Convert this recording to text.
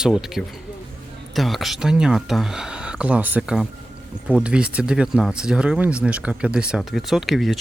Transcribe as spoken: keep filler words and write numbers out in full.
Так, штанята класика по двісті дев'ятнадцять гривень, знижка п'ятдесят відсотків, є.